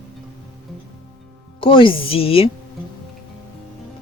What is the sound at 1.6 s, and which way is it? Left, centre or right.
Speech, centre.